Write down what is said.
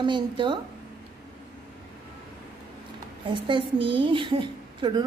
Este es mi cloruro.